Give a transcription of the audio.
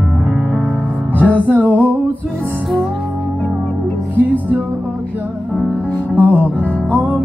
Just an old sweet song keeps Georgia on.